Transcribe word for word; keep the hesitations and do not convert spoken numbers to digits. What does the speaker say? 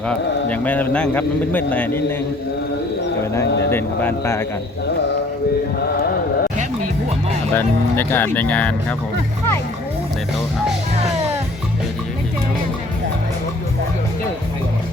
ก็ยังไม่ได้ไปนั่งครับมันมืดๆหน่อยนิดนึง ก็ไปนั่งเดี๋ยวเดินเข้าบ้านป้ากัน แค่มีหัวไหม บรรยากาศในงานครับผม ในโต๊ะเนาะ เวทีเวที